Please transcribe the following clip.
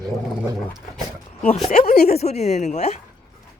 뭐 세븐이가 소리 내는 거야?